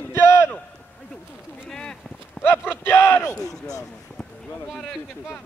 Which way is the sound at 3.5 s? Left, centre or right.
Left.